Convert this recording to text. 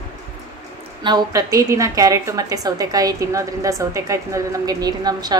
ನಾವು ಪ್ರತಿದಿನ ಕ್ಯಾರೆಟು ಮತ್ತು ಸೌತೆಕಾಯಿ ತಿನ್ನೋದ್ರಿಂದ ನಮಗೆ ನೀರಿನ ಅಂಶ.